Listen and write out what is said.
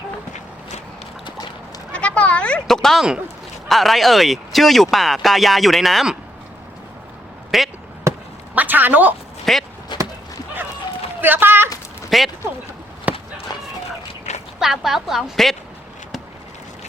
ปลากระป๋อง ถูกต้อง อะไรเอ่ย ชื่ออยู่ป่ากายาอยู่ในน้ำเพชร มัชชานุ เพชร เสือป่า เพชร เปล่าเปล่าเปล่า เพชร